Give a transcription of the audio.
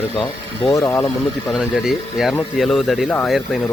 இருக்கும். போர் ஆழம் 315 அடி, 270 அடியில் 1500.